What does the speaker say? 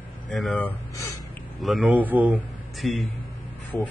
And a Lenovo T4.